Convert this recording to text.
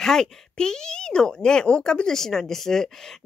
はい。PE のね、大株主なんです。